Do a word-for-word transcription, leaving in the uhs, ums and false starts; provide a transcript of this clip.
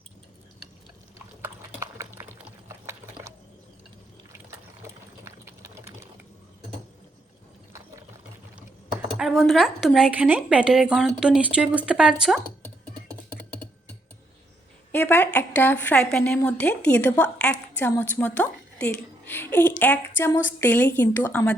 আর বন্ধুরা, তোমরা এখানে ব্যাটারের ঘনত্ব নিশ্চয়ই বুঝতে পারছো। এবার একটা ফ্রাই প্যানের মধ্যে দিয়ে দেবো এক চামচ মতো তেল। এই এক চামচ তেলেই কিন্তু আমাদের।